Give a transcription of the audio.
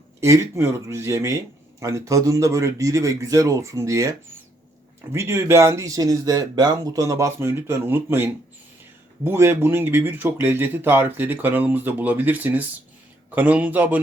Eritmiyoruz biz yemeği. Hani tadında böyle diri ve güzel olsun diye. Videoyu beğendiyseniz de beğen butonuna basmayı lütfen unutmayın. Bu ve bunun gibi birçok lezzetli tarifleri kanalımızda bulabilirsiniz. Kanalımıza abone